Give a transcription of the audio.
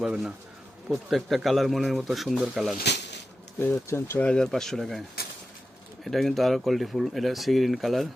পারবেন না। প্রত্যেকটা কালার মনের মতো সুন্দর কালার পেয়ে যাচ্ছেন 6500 টাকায়। এটা কিন্তু আরও কোয়ালিটি ফুল, এটা sea green colour.